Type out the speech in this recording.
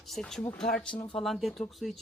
İşte çubuk tarçının falan detoksu için.